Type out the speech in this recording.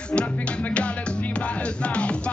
Nothing in the galaxy matters now.